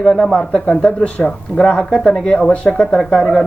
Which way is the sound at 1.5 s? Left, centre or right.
Centre.